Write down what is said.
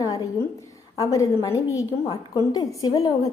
அவரது மனைவியையும் ஆட்கொண்டு சிவலோக.